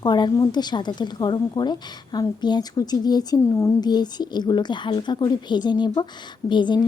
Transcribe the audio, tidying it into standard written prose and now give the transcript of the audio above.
কড়ার মধ্যে সাদা তেল গরম করে আমি পেঁয়াজ কুচি দিয়েছি, নুন দিয়েছি, এগুলোকে হালকা করে ভেজে নেব। ভেজে নিয়ে।